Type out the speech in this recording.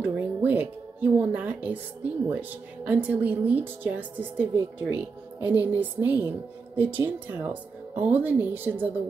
Wick he will not extinguish until he leads justice to victory, and in his name the Gentiles, all the nations of the